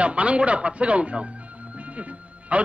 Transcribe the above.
మనం కూడా పచ్చగా ఉంటాం.